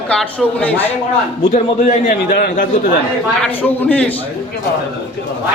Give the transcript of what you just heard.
819। বুথের মধ্যে যাইনি আমি, দাঁড়ান, কাজ করতে যান। 819।